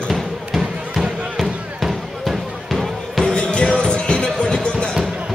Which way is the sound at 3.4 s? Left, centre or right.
Left.